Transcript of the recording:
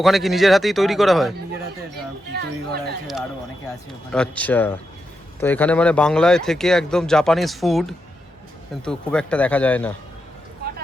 ওখানে কি নিজের হাতেই তৈরি করা হয়? নিজের হাতে তৈরি করা আছে, আরো অনেকে আছে ওখানে। আচ্ছা, তো এখানে মানে বাংলায় থেকে একদম জাপানিজ ফুড কিন্তু খুব একটা দেখা যায় না।